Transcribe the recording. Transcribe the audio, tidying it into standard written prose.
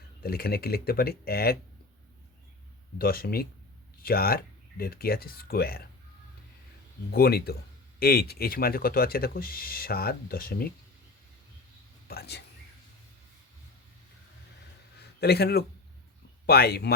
তাহলে এখানে কি লিখতে পারি? 1.4 এর কি আছে? স্কোয়ার গণিত এইচ, এইচ মাঝে কত আছে দেখো? 7.5। তাহলে এখানে হলো পাই।